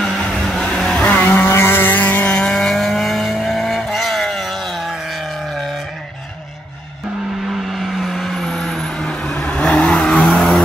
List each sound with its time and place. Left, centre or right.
0.0 s vehicle: centre
0.9 s vehicle: left
1.6 s vehicle: left
2.4 s vehicle: centre
7.5 s vehicle: centre
10.2 s vehicle: centre